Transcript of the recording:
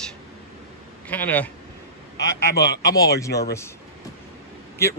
Kind of, I'm always nervous. Get